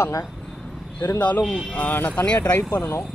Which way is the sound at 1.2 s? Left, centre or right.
Left.